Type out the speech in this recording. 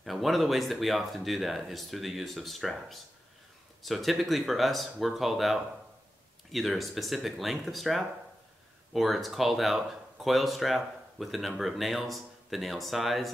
Now, one of the ways that we often do that is through the use of straps. So typically for us, we're called out either a specific length of strap, or it's called out coil strap with the number of nails, the nail size,